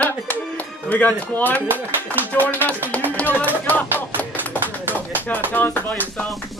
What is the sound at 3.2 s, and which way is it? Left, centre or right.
Music, left.